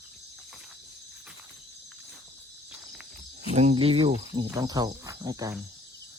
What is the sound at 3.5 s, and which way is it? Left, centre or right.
Cricket, centre.